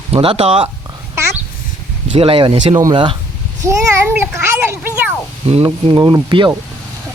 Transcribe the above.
น้องตาต่อ ตัด ซื้ออะไรวะเนี่ยซื้อนมเหรอ ซื้อนมแล้วก็นมเปรี้ยว นมเปรี้ยว